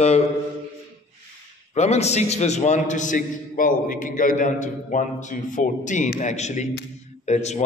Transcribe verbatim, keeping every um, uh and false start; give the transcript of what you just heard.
So Romans six verse one to six, well, you can go down to one to fourteen actually. That's